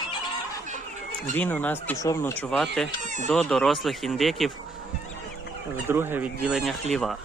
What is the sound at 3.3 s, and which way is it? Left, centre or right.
Speech, centre.